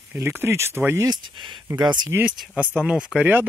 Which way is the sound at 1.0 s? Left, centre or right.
Right.